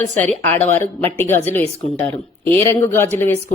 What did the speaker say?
సరి ఆడవారు మట్టి గాజులు వేసుకుంటారు. ఏ రంగు గాజులు వేసుకుంటారు?